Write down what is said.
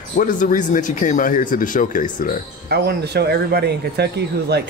What is the reason that you came out here to the showcase today? I wanted to show everybody in Kentucky who's like